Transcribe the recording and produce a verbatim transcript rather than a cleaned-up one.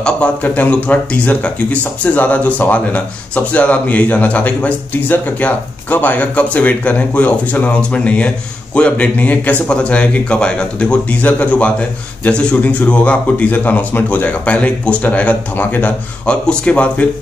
अब बात करते हैं हम लोग थोड़ा टीजर का, क्योंकि सबसे ज्यादा जो सवाल है ना, सबसे ज्यादा आदमी यही जानना चाहता है कि भाई टीजर का क्या, कब आएगा, कब से वेट कर रहे हैं, कोई ऑफिशियल अनाउंसमेंट नहीं है, कोई अपडेट नहीं है, कैसे पता चलेगा कि कब आएगा। तो देखो टीजर का जो बात है, जैसे शूटिंग शुरू होगा आपको टीजर का अनाउंसमेंट हो जाएगा। पहले एक पोस्टर आएगा धमाकेदार और उसके बाद फिर।